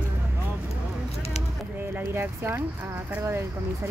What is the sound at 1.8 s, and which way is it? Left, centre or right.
Speech, right.